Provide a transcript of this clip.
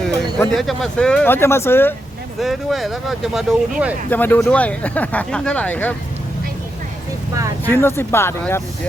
คนเดี๋ยวจะมาซื้อ อ๋อจะมาซื้อ ซื้อด้วยแล้วก็จะมาดูด้วย จะมาดูด้วย ชิ้นเท่าไหร่ครับ 10 บาท ชิ้นละ10 บาทเองครับ เดี๋ยว